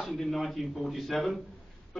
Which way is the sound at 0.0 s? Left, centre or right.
Centre.